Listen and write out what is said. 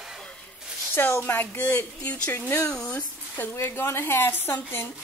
Show my good future news, because we're going to have something.